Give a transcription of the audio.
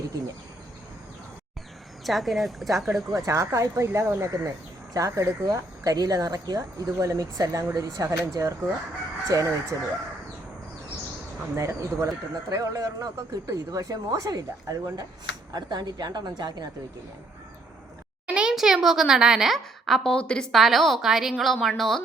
ഇരിക്കും ഞാൻ. ചാക്കെടുക്കുക, ചാക്കായിപ്പോൾ ഇല്ലാതെ വന്നേക്കുന്നത്. ചാക്കെടുക്കുക, കരിയില നിറയ്ക്കുക, ഇതുപോലെ മിക്സ് എല്ലാം കൂടി ഒരു ശകലം ചേർക്കുക, ചേന വെച്ചിടുക. അന്നേരം ഇതുപോലെ കിട്ടുന്നത്രയേ ഉള്ള ഒരെണ്ണമൊക്കെ കിട്ടും. ഇത് പക്ഷേ മോശമില്ല. അതുകൊണ്ട് അടുത്താണ്ടി രണ്ടെണ്ണം ചാക്കിനകത്ത് വയ്ക്കും ഞാൻ. ചേനയും ചേമ്പുമൊക്കെ നടാൻ അപ്പോൾ ഒത്തിരി സ്ഥലമോ കാര്യങ്ങളോ മണ്ണോ.